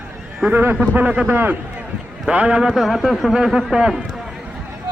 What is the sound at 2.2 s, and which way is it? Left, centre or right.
A man's voice, centre.